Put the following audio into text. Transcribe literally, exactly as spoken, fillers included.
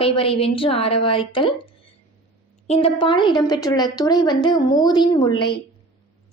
பகைவரை வென்று ஆரவாரித்தல். இந்த பாடல் இடம்பெற்றுள்ள துறை வந்து மூதின் முல்லை.